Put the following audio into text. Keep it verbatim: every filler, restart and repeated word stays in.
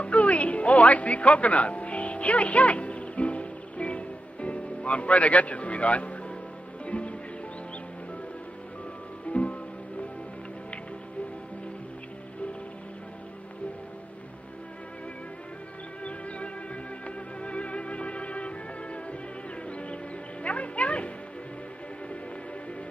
Gooey. Oh, I see coconuts. Hilly, hilly. Well, I'm afraid I get you, sweetheart. Hilly, hilly.